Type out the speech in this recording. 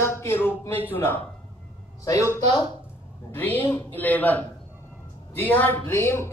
के रूप में चुना? सही उत्तर ड्रीम 11। जी हाँ, ड्रीम।